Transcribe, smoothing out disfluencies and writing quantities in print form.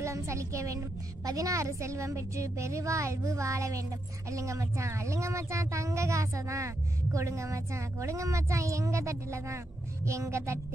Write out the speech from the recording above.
குலம் சலிக்க வேண்டும். 16 செல்வம் பெற்று பெருவாழ்வு வாழ வேண்டும். அள்ளுங்க மச்சான் அள்ளுங்க மச்சான் தங்க காசை தான் கொடுங்க மச்சான் கொடுங்க மச்சான் எங்க தட்டுல தான் எங்க தட்டு.